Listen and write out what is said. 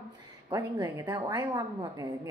Có những người người ta oái oăm hoặc người.